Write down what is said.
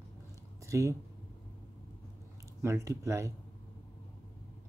3 multiply.